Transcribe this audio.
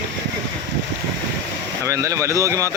അപ്പോൾ എന്തായാലും വലുത് നോക്കി മാത്രം.